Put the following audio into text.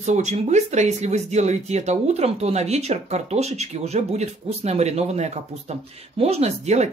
Очень быстро, если вы сделаете это утром, то на вечер к картошечке уже будет вкусная маринованная капуста. Можно сделать.